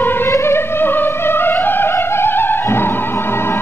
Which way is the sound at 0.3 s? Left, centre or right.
Left.